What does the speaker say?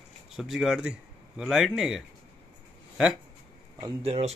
सब्जी काट दी, वो लाइट नहीं है क्या? है अंधेरा।